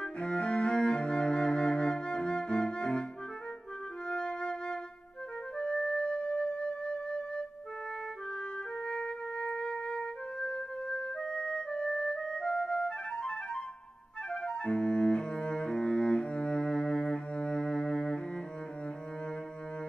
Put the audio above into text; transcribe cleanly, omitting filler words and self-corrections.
(no speech)